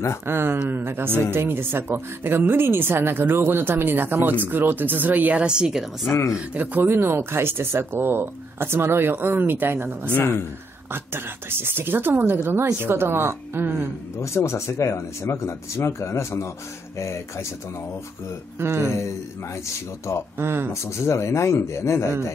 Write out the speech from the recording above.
な。うん、だからそういった意味でさ、こう、だから無理にさ、なんか老後のために仲間を作ろうって、それはいやらしいけどもさ、だからこういうのを介してさ、こう、集まろうよ、うん、みたいなのがさ、あったら私素敵だと思うんだけどな、生き方が。うん。どうしてもさ、世界はね、狭くなってしまうからな、その、会社との往復、で、毎日仕事、まあそうせざるを得ないんだよね、大体。